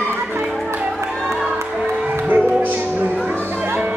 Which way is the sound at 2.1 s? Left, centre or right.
Right.